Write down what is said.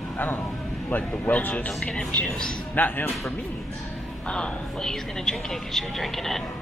I don't know, like the Welch's. No, don't get him juice. Not him, for me. Oh, well, he's gonna drink it because you're drinking it.